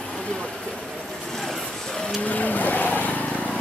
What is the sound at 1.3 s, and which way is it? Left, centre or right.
Vehicle, centre.